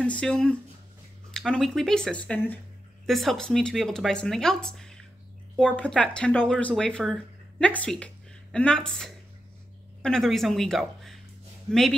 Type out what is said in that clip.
Consume on a weekly basis. And this helps me to be able to buy something else or put that $10 away for next week. And that's another reason we go. Maybe.